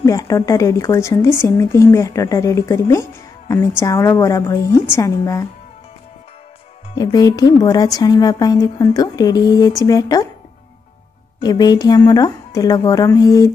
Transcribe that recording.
ବ୍ୟାଟରଟା ready କରୁଛନ୍ତି, ସେମିତି ହିଁ ବ୍ୟାଟରଟା ରେଡ଼ି କରିବେ। ଆମେ ଚାଉଳ ବରା ଭଳି ହିଁ ଛାଣିବା। ଏବେ ଏଇଠି ବରା ଛାଣିବା ପାଇଁ ଦେଖନ୍ତୁ, ରେଡ଼ି ହେଇଯାଇଛି ବ୍ୟାଟର। ଏବେ ଏଇଠି ଆମର ତେଲ ଗରମ ହେଇଯାଇଛି।